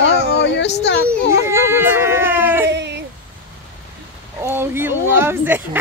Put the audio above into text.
Uh-oh, you're stuck. Yay! Oh, he loves it.